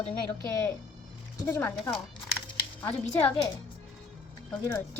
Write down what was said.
이렇게 찢어지면 안 돼서 아주 미세하게 여기를.